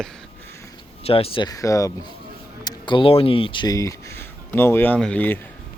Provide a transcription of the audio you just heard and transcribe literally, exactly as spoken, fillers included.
Частях е, колоній чи Нової Англії.